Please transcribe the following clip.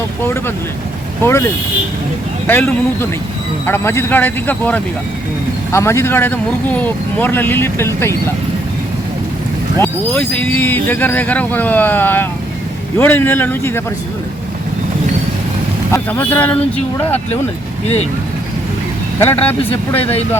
పోవడం బంద్ లేదు, పోవడం లేదు. టైర్లు మునుగుతున్నాయి. ఆడ మస్జిద్ కాడ అయితే ఇంకా ఘోరం. ఇక ఆ మస్జిద్ కాడ అయితే మురుగు మోర్ల నీళ్ళు ఇట్లా వెళ్తాయి ఇట్లా. పోయి ఇది దగ్గర దగ్గర ఒక 7-8 నెలల నుంచి ఇదే పరిస్థితి ఉంది. ఆ సంవత్సరాల నుంచి కూడా అట్లే ఉన్నది. ఇదే కలెక్టర్ ఆఫీస్ ఎప్పుడైతే అయిందో.